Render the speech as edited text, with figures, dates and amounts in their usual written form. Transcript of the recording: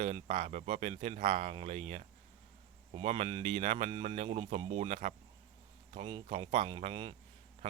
ดินป่าแบบว่าเป็นเส้นทางอะไรเงี้ย ผมว่ามันดีนะ มันยังอุดมสมบูรณ์นะครับ ทั้งสองฝั่งทั้ง